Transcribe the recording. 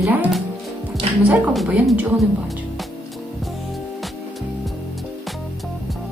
Так, візьму зеркало, бо я нічого не бачу.